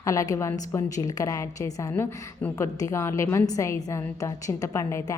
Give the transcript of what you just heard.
అలాగే 1 స్పూన్ జీలకర్ర యాడ్ చేశాను. కొద్దిగా లెమన్ సైజ్ అంత చింతపండు అయితే.